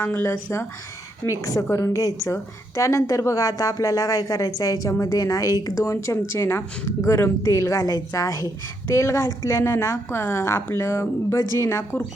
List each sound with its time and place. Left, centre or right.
0.0 s speech: left
1.2 s a woman's voice: left